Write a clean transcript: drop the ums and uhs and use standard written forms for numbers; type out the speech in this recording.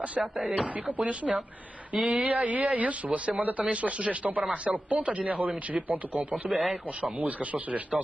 Tá certo, aí fica por isso mesmo. E aí é isso. Você manda também sua sugestão para marcelo.adnet@mtv.com.br com sua música, sua sugestão,